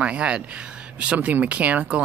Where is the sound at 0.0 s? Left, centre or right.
Centre.